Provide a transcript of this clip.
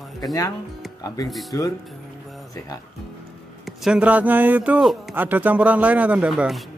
Kenyang, kambing tidur, sehat. Sentratnya itu ada campuran lain atau enggak, Bang?